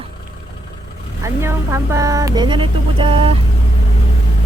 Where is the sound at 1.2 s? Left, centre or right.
Centre.